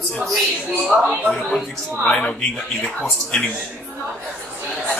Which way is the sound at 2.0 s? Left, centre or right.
Centre.